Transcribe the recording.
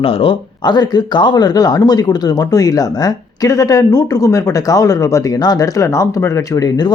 சொன்னாரோ அதற்கு காவலர்கள் அனுமதி கொடுத்தது மட்டும் இல்லாம கிட்டத்தட்ட 100க்கும் மேற்பட்ட காவலர்கள் பார்த்தீங்கன்னா அந்த இடத்துல நாம் தமிழர் கட்சியுடைய